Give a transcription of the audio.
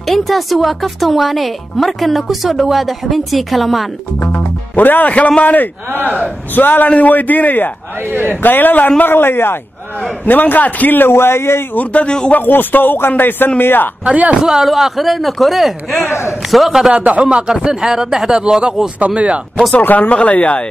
Intaasi waa kaftan waanee, markanna ku soo dhowaada xubintii Kalamaan. Waryaada Kalamaaney, su'aalaan idin weyddiinayaa. Qayladaan maqlayaa, niman qaadkii la waayey hurdadii uga quustoo u qandhaysan miyaa? Aryaa, su'aalu aakhirayna koree soo qadaada xumaa qarsin xeera dhexdeed looga quusta miya? Qosolkaan maqlayaae.